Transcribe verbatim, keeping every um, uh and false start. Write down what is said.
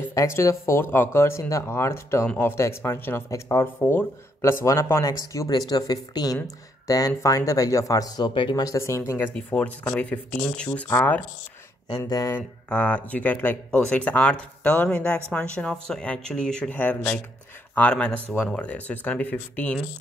If x to the fourth occurs in the rth term of the expansion of x power four plus one upon x cube raised to the fifteen, then find the value of r. So pretty much the same thing as before. It's gonna be fifteen, choose r, and then uh, you get like, oh, so it's the rth term in the expansion of, so actually you should have like r minus one over there. So it's gonna be fifteen.